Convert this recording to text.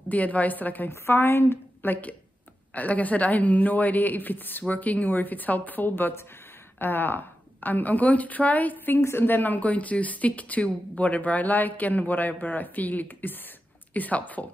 The advice that I can find. Like I said, I have no idea if it's working or if it's helpful, but I'm going to try things and then I'm going to stick to whatever I like and whatever I feel is helpful.